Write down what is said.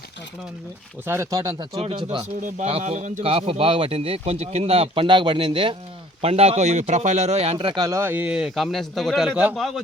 అక్కడ ఉంది. ఒకసారి తోట అంతా చూపించు. చూడు బాగా. కాపు బాగా పట్టింది. కొంచెం కింద పండాకు పడింది. పండాకు ఇవి ప్రొఫైలర్, యాంట్రకాలు ఈ కాంబినేషన్ తో కొట్టానుకో. బాగా.